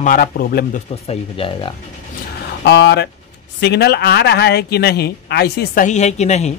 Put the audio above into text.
हमारा प्रॉब्लम दोस्तों सही हो जाएगा। और सिग्नल आ रहा है कि नहीं, आईसी सही है कि नहीं।